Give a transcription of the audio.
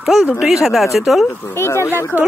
তোল, দুটোই সাদা আছে, তোল। এইটা দেখো।